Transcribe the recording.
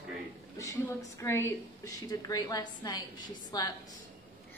Great. She looks great. She did great last night. She slept.